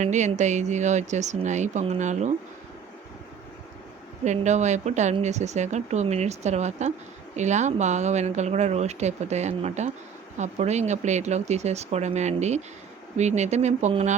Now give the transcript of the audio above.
అండి, ఎంత ఈజీగా వచ్చేస్తున్నాయి పొంగనాలు. రెండో వైపు టర్న్ చేసేసాక 2 మినిట్స్ తర్వాత ఇలా బాగా వెనకాల కూడా రోస్ట్ అయిపోతాయి అన్నమాట. అప్పుడు ఇంకా ప్లేట్లోకి తీసేసుకోవడమే అండి. వీటిని అయితే మేము పొంగనాలు.